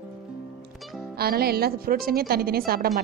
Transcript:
அதனால் எல்லா ஃப்ரூட்ஸுமே தனித்தனியாக சாப்பிட மாட்டாங்க.